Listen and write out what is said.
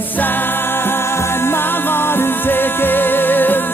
Inside my heart is aching.